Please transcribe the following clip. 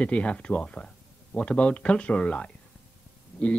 City have to offer? What about cultural life? Il